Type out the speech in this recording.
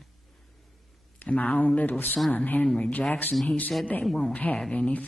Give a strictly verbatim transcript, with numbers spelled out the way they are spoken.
And my own little son, Henry Jackson, he said, they won't have any.